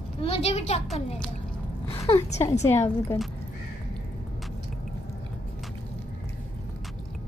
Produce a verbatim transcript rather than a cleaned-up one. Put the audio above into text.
मुझे भी चेक करने दो। अच्छा अच्छा, आप भी कर।